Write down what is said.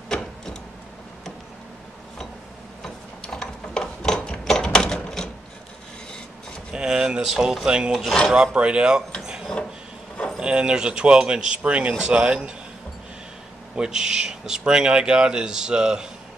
And this whole thing will just drop right out. And there's a 12-inch spring inside, which the spring I got is